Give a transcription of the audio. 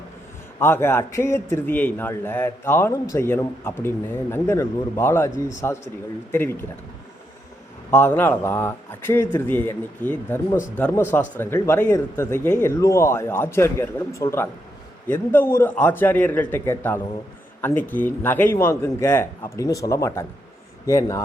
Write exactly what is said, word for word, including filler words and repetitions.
ஆக அட்சய திருதியை நாளில் தானம் செய்யணும் அப்படின்னு நங்கநல்லூர் பாலாஜி சாஸ்திரிகள் தெரிவிக்கிறார். அதனால தான் அட்சய திருதியை அன்னைக்கு தர்ம தர்ம சாஸ்திரங்கள் வரையறுத்ததையே எல்லா ஆச்சாரியர்களும் சொல்கிறாங்க. எந்த ஒரு ஆச்சாரியர்கள்ட்ட கேட்டாலும் அன்னைக்கு நகை வாங்குங்க அப்படின்னு சொல்ல மாட்டாங்க. ஏன்னா.